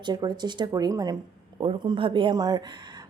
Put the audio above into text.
করার চেষ্টা করি, মানে ওরকমভাবে আমার।